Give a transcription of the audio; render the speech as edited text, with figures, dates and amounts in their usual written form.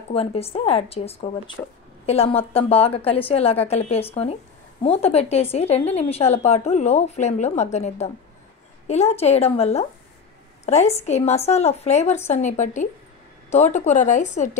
తక్కువ అనిపిస్తే యాడ్ చేసుకోవచ్చు. ఇలా మొత్తం బాగా కలిసేలాగా కలిపేసుకొని మూత పెట్టేసి 2 నిమిషాల పాటు లో ఫ్లేమ్లో మగ్గనిద్దాం. ఇలా చేయడం వల్ల రైస్కి మసాలా ఫ్లేవర్స్ అన్నీ పట్టి తోటకూర రైస్.